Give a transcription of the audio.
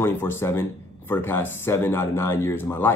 24/7 for the past 7 out of 9 years of my life.